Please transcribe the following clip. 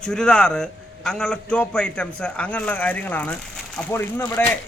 ചുരിദാറ്, അങ്ങനെയുള്ള top items, അങ്ങനെയുള്ള കാര്യങ്ങളാണ്. അപ്പോൾ ഇന്നിവിടെ